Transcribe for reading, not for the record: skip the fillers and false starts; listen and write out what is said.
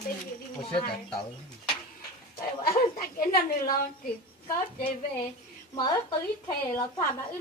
Ua siab tawv tawv. Ta kev no nws los tsis koj ces ve, mas wb qw ib the los txog no wb.